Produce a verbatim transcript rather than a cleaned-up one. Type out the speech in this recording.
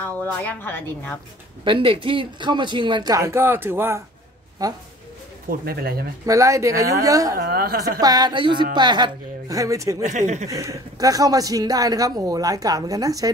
เอารอยัลพาลาดินครับ เป็นเด็กที่เข้ามาชิงแวนการ์ดก็ถือว่าฮะ พูดไม่เป็นไรใช่ไหม ไม่ไรเด็กอายุเยอะ สิบแปดอายุสิบแปด โอเคโอเค ไม่ถึงไม่ถึง ก็เข้ามาชิงได้นะครับ โอ้โหหลายกาดเหมือนกันนะใช้